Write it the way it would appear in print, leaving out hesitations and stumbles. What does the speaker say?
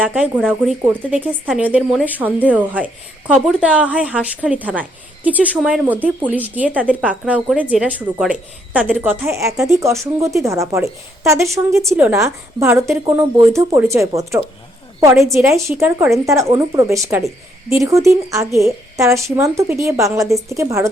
এলাকায় ঘোরাঘুরি করতে দেখে স্থানীয়দের মনে সন্দেহ হয়। খবর দেওয়া হয় হাঁসখালি থানায়। কিছু সময়ের মধ্যে পুলিশ গিয়ে তাদের পাকড়াও করে জেরা শুরু করে। তাদের কথায় একাধিক অসঙ্গতি ধরা পড়ে। তাদের সঙ্গে ছিল না ভারতের কোনো বৈধ পরিচয়পত্র। পরে জেরায় স্বীকার করেন তারা অনুপ্রবেশকারী। দীর্ঘদিন আগে তারা সীমান্ত পেরিয়ে বাংলাদেশ থেকে ভারত।